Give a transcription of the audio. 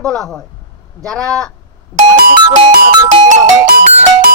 বলা হয়। যারা ঝাড়ফুঁক করে তাদেরকে বলা হয় কবিরাজ।